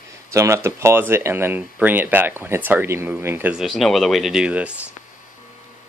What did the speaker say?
So I'm gonna have to pause it and then bring it back when it's already moving, because there's no other way to do this.